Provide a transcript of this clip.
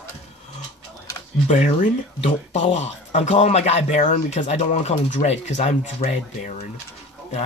Baron, don't fall off. I'm calling my guy Baron because I don't want to call him Dread, because I'm Dread Baron. And